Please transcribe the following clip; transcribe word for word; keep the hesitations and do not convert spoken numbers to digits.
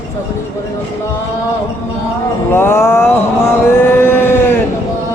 সকলেই বলেন আল্লাহুম্মা। আল্লাহুম্মা আমিন।